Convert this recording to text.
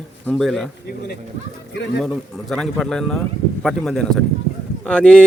मुंबईला म्हणून जरांगे पाटलांना पाठिंबा देण्यासाठी. आणि.